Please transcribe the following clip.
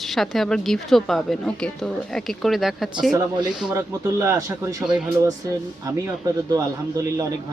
সাথে আবার গিফটও পাবেন। ওকে, তো এক এক করে দেখাচ্ছি। আসসালামু আলাইকুম রহমতুল্লাহ। আশা করি সবাই ভালো আছেন। আমিও আপনাদের দোয়া আলহামদুলিল্লাহ অনেক।